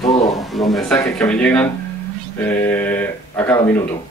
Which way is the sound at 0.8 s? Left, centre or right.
Centre.